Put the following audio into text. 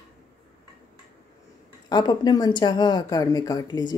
आप अपने मनचाहा आकार में काट लीजिए।